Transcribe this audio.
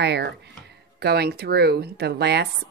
Going through the last